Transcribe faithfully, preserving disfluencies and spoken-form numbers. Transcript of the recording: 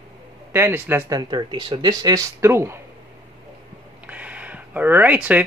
ten is less than thirty. So this is true. Alright, so if